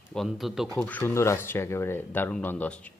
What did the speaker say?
গন্ধ তো খুব সুন্দর আসছে, একেবারে দারুণ গন্ধ আসছে।